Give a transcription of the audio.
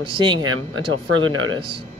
Seeing him until further notice.